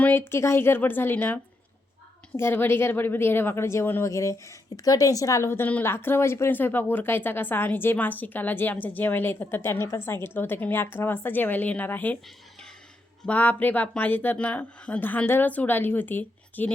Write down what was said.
इतकी काही गडबड झाली ना, गडबडी गडबडीमध्ये येडेवाकडं जेवण वगैरे, इतकं टेन्शन आलं होतं ना. मला 11 वाजेपर्यंत स्वयंपाक उरकायचा कसा. आणि जे मासिकाला जे आमच्या जेवायला येतात, तर त्यांनी पण सांगितलं होतं की मी 11 वाजता जेवायला येणार आहे. बाप रे बाप, माझी तर ना धांदळच उडाली होती की.